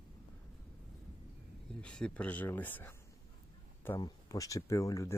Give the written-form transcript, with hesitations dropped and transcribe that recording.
І всі прижилися. Там пощепив людина.